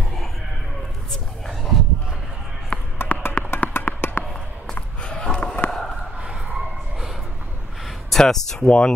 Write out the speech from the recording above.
Test 1,